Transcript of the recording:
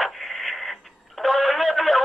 Donc oyebi yango.